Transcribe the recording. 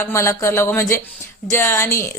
मला कर लागो म्हणजे ज्या आणि.